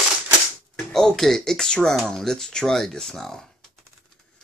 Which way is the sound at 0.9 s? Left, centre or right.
Centre.